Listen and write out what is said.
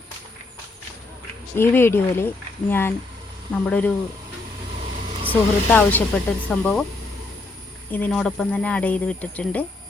ഈ വീഡിയോയിൽ ഞാൻ നമ്മുടെ ഒരു സുഹൃത്ത് ആവശ്യപ്പെട്ടൊരു സംഭവം ഇതിനോടൊപ്പം തന്നെ ആഡ് ചെയ്ത് വിട്ടിട്ടുണ്ട്.